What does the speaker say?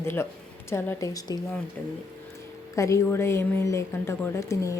ఇందులో చాలా టేస్టీగా ఉంటుంది. కర్రీ కూడా ఏమీ లేకుండా కూడా తినే.